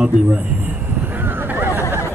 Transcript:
I'll be right here.